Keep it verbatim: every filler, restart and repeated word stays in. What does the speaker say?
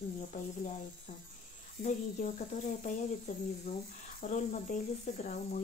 не появляется. На видео, которое появится внизу, роль модели сыграл мой.